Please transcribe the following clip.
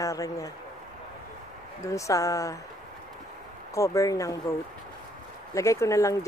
Niya dun sa cover ng boat. Lagay ko na lang.